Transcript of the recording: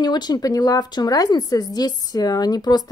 Не очень поняла, в чем разница. Здесь они просто